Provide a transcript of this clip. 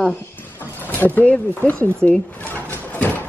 A day of efficiency.